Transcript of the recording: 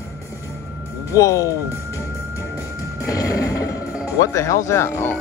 Whoa. What the hell's that? Oh.